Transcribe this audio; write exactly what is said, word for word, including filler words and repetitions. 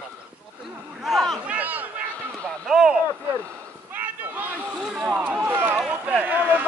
Kurwa, no! Kurwa, uderz!